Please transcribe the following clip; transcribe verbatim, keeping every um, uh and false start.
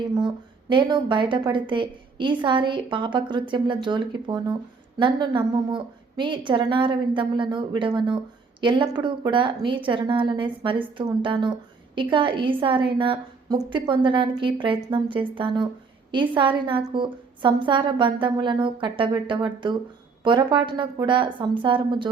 నేను బయటపడితే ఈసారి పాపకృత్యముల జోలికి పోను. నన్ను నమ్ముము. మీ చరణారవిందములను విడవను. ఎల్లప్పుడూ కూడా మీ చరణాలనే స్మరిస్తూ ఉంటాను. ఇక ఈసారైనా ముక్తి పొందడానికి ప్రయత్నం చేస్తాను. ఈసారి నాకు సంసార బంధములను కట్టబెట్టవద్దు. పొరపాటున కూడా సంసారము.